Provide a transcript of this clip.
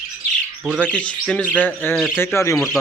Buradaki çiftimiz de tekrar yumurtladı.